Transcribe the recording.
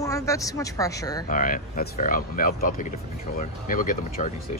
That's too much pressure. All right, that's fair. I'll pick a different controller. Maybe I'll get them a charging station.